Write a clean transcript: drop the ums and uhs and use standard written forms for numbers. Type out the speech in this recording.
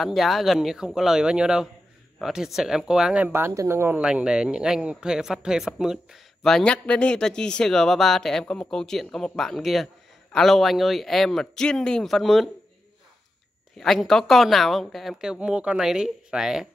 Bán giá gần như không có lời bao nhiêu đâu. Đó, thật sự em cố gắng em bán cho nó ngon lành để những anh thuê phát mướn. Và nhắc đến Hitachi CG33 thì em có một câu chuyện, có một bạn kia: alo anh ơi, em mà chuyên đi phát mướn thì anh có con nào không? Thì em kêu mua con này đi, rẻ.